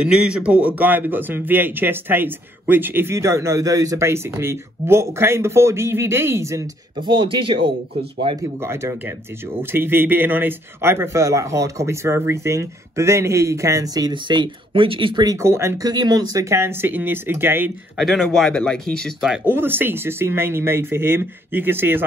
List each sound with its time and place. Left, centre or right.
0.0 s a man's voice: centre; by 8.5 s right
8.5 s a man's voice: centre